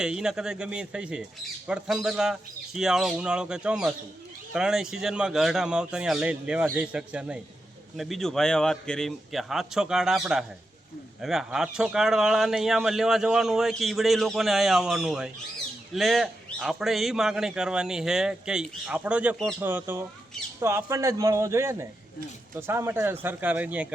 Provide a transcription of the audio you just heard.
એના કદાચ ગમે એ થઈ છે. પ્રથમ બધા શિયાળો, ઉનાળો કે ચોમાસું, ત્રણેય સિઝનમાં ગઢા માવતર અહીંયા લેવા જઈ શકશે નહીં. અને બીજું ભાઈએ વાત કરી કે 700 કાર્ડ આપણા છે. હવે 700 કાર્ડવાળાને અહીંયામાં લેવા જવાનું હોય કે ઈવડે લોકોને અહીંયા આવવાનું હોય? એટલે આપણે એ માગણી કરવાની છે કે આપણો જે કોઠો હતો તો આપણને જ મળવો જોઈએ ને, તો શા માટે સરકાર અહીંયા?